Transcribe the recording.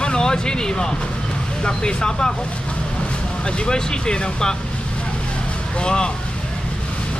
我落去青鱼无？6块300块，还是买4块200？无吼。